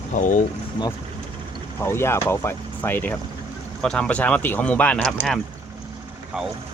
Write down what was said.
เผามา เผาหญ้าเผาไฟนะครับ ก็ทำประชามติของหมู่บ้านนะครับ ห้าม เผา